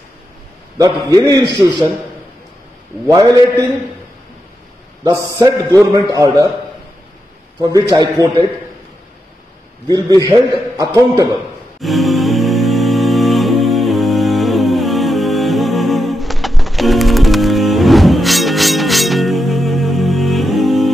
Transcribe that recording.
That any institution violating the said government order from which I quoted will be held accountable.